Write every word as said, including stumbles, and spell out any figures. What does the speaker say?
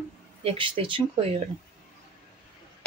Yakıştığı için koyuyorum.